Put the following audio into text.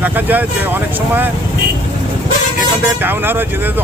দেখা যায় যে অনেক সময় এখান থেকে ডায়মন্ড হারবার যেতে যেতে।